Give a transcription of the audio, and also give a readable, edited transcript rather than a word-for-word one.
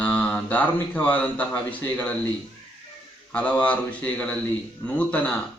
ಧಾರ್ಮಿಕವಾದಂತಹ ವಿಷಯಗಳಲ್ಲಿ ಹಲವಾರು ವಿಷಯಗಳಲ್ಲಿ ನೂತನ.